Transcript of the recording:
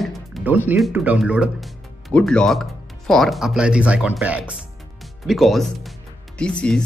Don't need to download Goodlock for apply these icon packs, because this is